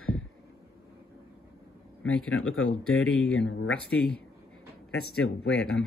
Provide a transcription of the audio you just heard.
Making it look all dirty and rusty. That's still wet. I'm